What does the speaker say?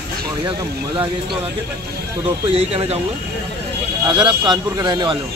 बढ़िया सा मज़ा आ गया इसको खा के। तो दोस्तों यही कहना चाहूँगा, अगर आप कानपुर के रहने वाले हो।